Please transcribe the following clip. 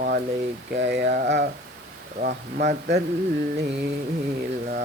আলাইকা ইয়া রাহমাতাল লিল।